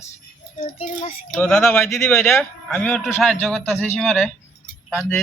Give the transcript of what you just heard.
তো দাদা ভাই দিদি ভাইরা, আমিও একটু সাহায্য করতেছি সীমারে।